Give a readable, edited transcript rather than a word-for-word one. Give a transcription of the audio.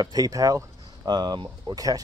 PayPal or Cash.